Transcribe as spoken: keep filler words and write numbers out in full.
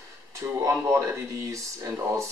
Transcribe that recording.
Two onboard L E Ds and also